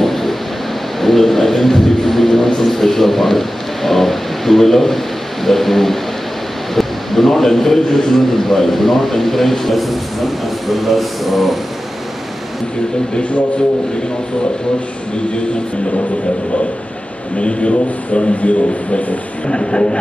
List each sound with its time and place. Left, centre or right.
0.0 s a sound: centre
1.0 s a man's voice: centre
17.4 s speech: left
19.4 s speech: left